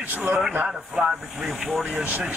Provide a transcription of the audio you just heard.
Learn how to fly between 40 and 60.